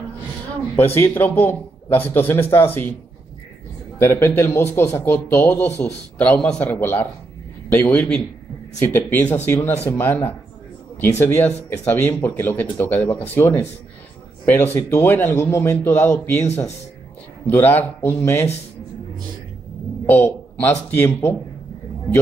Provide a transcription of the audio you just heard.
Pues sí, Trompo, la situación está así. De repente el Mosco sacó todos sus traumas a revolar. Le digo, Irving, si te piensas ir una semana, 15 días, está bien porque es lo que te toca de vacaciones. Pero si tú en algún momento dado piensas durar un mes o más tiempo, yo